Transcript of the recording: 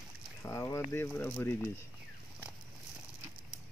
খাবার দিয়ে পুরো ভরিয়ে দিয়েছে।